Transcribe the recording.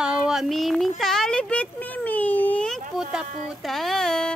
Awa, Miming. Taalibit, Miming. Puta-puta.